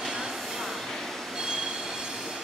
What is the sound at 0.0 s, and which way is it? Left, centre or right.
Train, centre.